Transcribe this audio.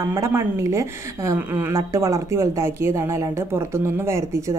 നമ്മുടെ മണ്ണിൽ നട്ട് വളർത്തി വലുതാക്കിയതാണ്, അല്ലാണ്ട് പുറത്തുനിന്നൊന്നും വരുത്തിച്ചത്.